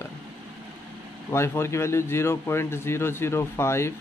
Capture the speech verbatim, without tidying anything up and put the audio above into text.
Y four की value zero point zero zero five.